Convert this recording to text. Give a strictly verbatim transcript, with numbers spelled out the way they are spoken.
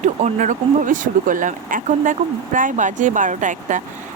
একটু অন্যরকমভাবে শুরু করলাম। এখন দেখো প্রায় বাজে বারোটা একটা।